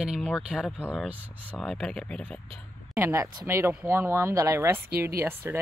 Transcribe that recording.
Any more caterpillars, so I better get rid of it. And that tomato hornworm that I rescued yesterday.